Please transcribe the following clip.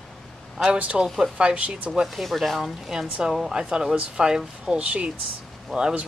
I was told to put 5 sheets of wet paper down, and so I thought it was 5 whole sheets. Well, I was